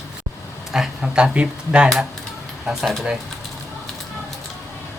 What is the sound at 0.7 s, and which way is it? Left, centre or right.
Speech, centre.